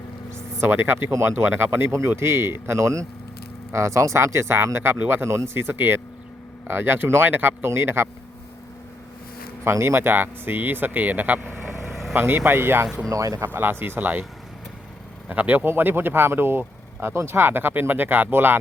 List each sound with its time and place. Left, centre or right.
0.3 s speech: right
9.6 s speech: right
11.9 s vehicle: centre
12.1 s speech: right
13.1 s speech: right
13.5 s speech: right
15.3 s speech: right